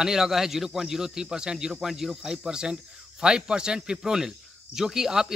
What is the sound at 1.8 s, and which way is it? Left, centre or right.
Speech, centre.